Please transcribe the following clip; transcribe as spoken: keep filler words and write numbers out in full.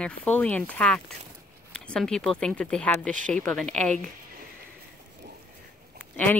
They're fully intact. Some people think that they have the shape of an egg. Anyway.